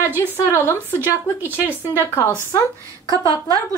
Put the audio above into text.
Güzelce saralım. Sıcaklık içerisinde kalsın. Kapaklar bu